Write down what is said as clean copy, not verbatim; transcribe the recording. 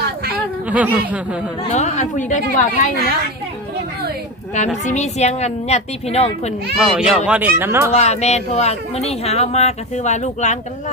เนาะ อันผู้อยากได้ผู้บ่าวไทยนี่เนาะ ก็สิมีเสียงอันญาติพี่น้องเพิ่น เว้าหยอกเว้าเล่นนำเนาะ เพราะว่าแม่น เพราะว่ามื้อนี้หาเฮามาก็ถือว่าลูกหลานกัน